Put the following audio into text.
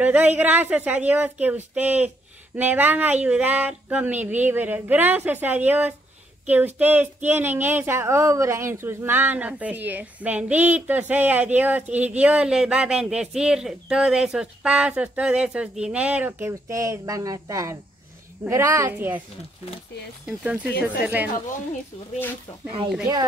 Le doy gracias a Dios que ustedes me van a ayudar con mi víveres. Gracias a Dios que ustedes tienen esa obra en sus manos. Pues, Así es. Bendito sea Dios, y Dios les va a bendecir todos esos pasos, todos esos dineros que ustedes van a estar. Gracias. Así es. Entonces, y su jabón y su rinso. Ay, yo.